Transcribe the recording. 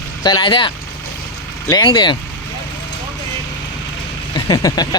ใส่หลายแท้ แรงเด้